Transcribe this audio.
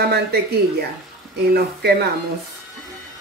Mantequilla y nos quemamos.